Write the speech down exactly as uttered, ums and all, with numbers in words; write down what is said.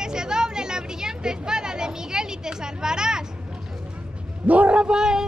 Que se doble la brillante espada de Miguel y te salvarás. ¡No, Rafael!